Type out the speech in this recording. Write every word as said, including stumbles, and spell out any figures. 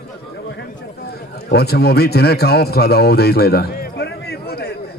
Hoćemo biti neka opklada ovdje izgleda.